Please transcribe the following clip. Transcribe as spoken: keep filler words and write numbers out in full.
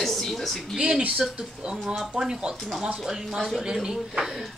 Si tak segi. Gini setu apa ni hok tu nak masuk alih masuk alih ni.